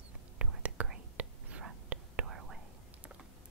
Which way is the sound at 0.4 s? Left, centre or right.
Right.